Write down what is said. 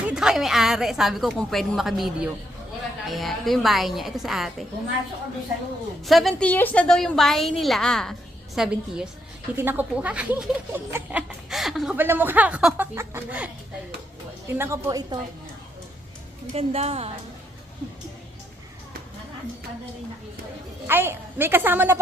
Ito kay may-ari. Sabi ko kung pwedeng makabideo. Ayan, ito yung bahay niya. Ito sa ate. Pumasok ka doon sa loob. 70 years na daw yung bahay nila. 70 years. Titignan ko po ha. Ang kapal na mukha ko. Tingnan ko po ito. Ang ganda. Ay, may kasama na.